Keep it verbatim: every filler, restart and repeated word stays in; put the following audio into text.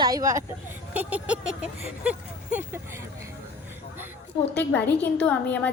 Driver. প্রত্যেকবারই কিন্তু আমি আমার।